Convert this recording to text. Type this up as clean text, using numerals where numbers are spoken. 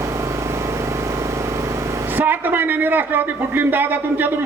7 महिन्यांनी राष्ट्रवादी फुटली. दादा, तुमच्या.